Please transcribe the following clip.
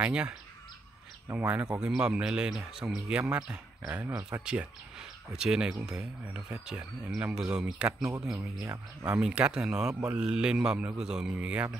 Nhá. Năm ngoái nó có cái mầm này lên này, xong mình ghép mắt này, đấy nó phát triển. Ở trên này cũng thế, này, nó phát triển. Năm vừa rồi mình cắt nốt rồi mình ghép, và mình cắt thì nó lên mầm nó vừa rồi mình ghép này.